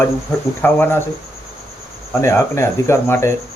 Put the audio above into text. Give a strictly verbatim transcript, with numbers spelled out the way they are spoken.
ઉઠાવવાના છે અને હકને અધિકાર માટે.